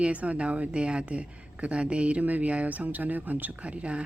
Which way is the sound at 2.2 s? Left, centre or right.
Right.